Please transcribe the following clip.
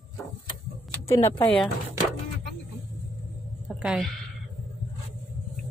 Itu ndak payah. Pakai.